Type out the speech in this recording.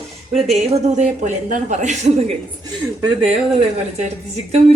ഒരു ദേവദൂതയെ പോലെ, എന്താണ് പറയുന്നത് ഗൈസ്, ഒരു ദേവദൂതയെ പോലെ ചേർത്ത് ചിക്കൻ.